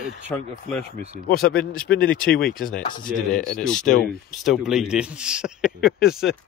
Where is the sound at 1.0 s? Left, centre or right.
Left.